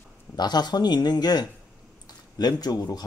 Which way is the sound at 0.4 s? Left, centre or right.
Left.